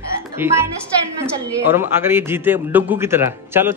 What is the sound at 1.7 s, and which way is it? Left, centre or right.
Speech, centre.